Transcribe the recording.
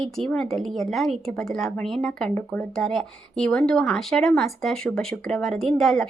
ಜೀವನದಲ್ಲಿ ಎಲ್ಲ ರೀತಿಯ ಬದಲಾವಣೆಯನ್ನು ಕಂಡುಕೊಳ್ಳುತ್ತಾರೆ. ಈ ಒಂದು ಆಷಾಢ ಮಾಸದ ಶುಭ ಶುಕ್ರವಾರದಿಂದ.